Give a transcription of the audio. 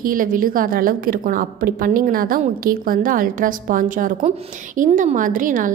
கீழே விழுகாத அளவுக்கு இருக்கணும். அப்படி பண்ணிங்கன்னா தான் உங்கள் கேக் வந்து அல்ட்ரா ஸ்பாஞ்சாக இருக்கும். இந்த மாதிரி நல்லா.